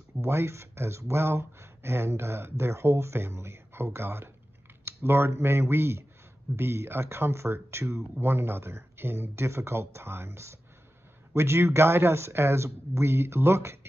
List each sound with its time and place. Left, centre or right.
0.2 s speech: right